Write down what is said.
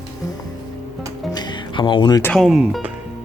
아마 오늘 처음.